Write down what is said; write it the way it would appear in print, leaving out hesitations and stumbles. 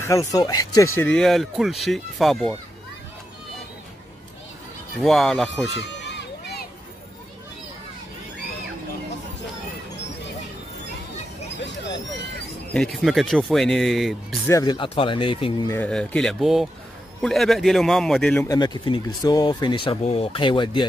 خلصوا حتى شي ريال، كلشي فابور. Voilà خوتي. يعني كيف ما كتشوفوا يعني بزاف ديال الأطفال هنايا فين كيلعبوا، والاباء ديالهم هما دايرين لهم أماكن فين يجلسوا، فين يشربوا قهوات ديالهم.